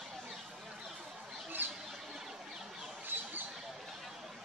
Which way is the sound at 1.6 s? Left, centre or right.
Right.